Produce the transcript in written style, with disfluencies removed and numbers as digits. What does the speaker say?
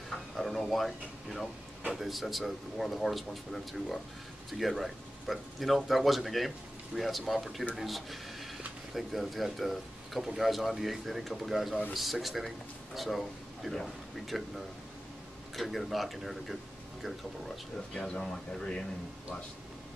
I don't know why, but that's one of the hardest ones for them to get right. But, that wasn't the game. We had some opportunities. I think that they had a couple guys on the eighth inning, a couple guys on the sixth inning. So, we couldn't get a knock in there to get a couple of runs. They left guys on like every inning last.